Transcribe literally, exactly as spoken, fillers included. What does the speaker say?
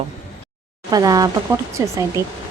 അപ്പോൾ അതാ, അപ്പോൾ കുറച്ച് ദിവസമായിട്ട്.